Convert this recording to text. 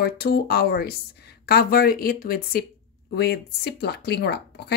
For 2 hours. Cover it with Ziploc cling wrap, okay?